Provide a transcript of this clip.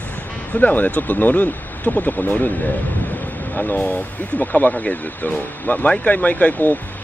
普段はね、ちょっとちょこちょこ乗るんで、いつもカバーかけてると、毎回毎回こう。